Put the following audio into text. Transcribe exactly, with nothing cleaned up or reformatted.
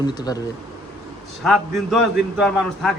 নিতে পারবে। সাত দিন দশ দিন তো আর মানুষ থাকে।